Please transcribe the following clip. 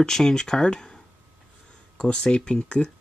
Change card. Gosei Pinku.